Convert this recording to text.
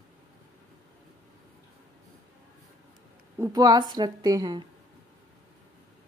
उपवास रखते हैं।